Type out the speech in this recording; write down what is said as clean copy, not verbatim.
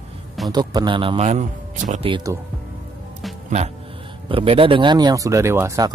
Untuk penanaman seperti itu. Nah, berbeda dengan yang sudah dewasa.